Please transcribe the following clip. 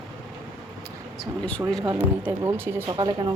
শ্যামলীর শরীর ভালো নেই, তাই বলছি যে সকালে কেন।